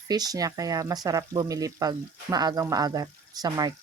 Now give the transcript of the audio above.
Fish niya, kaya masarap bumili pag maagang maaga sa market.